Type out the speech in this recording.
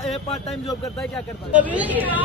Part time job करता है, क्या करता है?